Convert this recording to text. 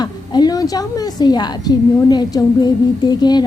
အလွန်ကြောက်မက်စရာအဖြစ်မျိုးနဲ့ကြုံတွေ့ပြီးသေခဲ့